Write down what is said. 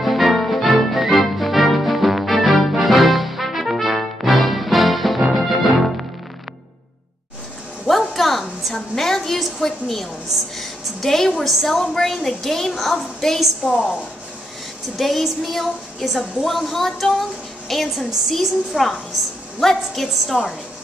Welcome to Matthew's Quick Meals. Today we're celebrating the game of baseball. Today's meal is a boiled hot dog and some seasoned fries. Let's get started.